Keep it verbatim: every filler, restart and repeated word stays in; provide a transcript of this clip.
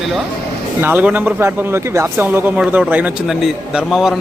నాలుగో number ప్లాట్ఫామ్లోకి వ్యాప్ seven లోకోమోటివ్తో train వచ్చిందండి. ధర్మవరం.